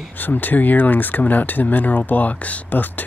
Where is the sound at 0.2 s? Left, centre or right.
Left.